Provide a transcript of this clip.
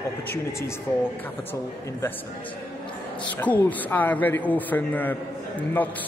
Opportunities for capital investment. Schools are very often not